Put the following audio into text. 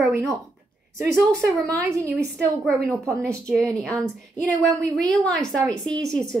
Growing up. So he's also reminding you he's still growing up on this journey. And, you know, when we realise that, it's easier to